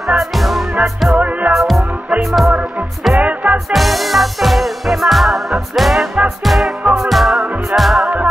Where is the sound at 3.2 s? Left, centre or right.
Right.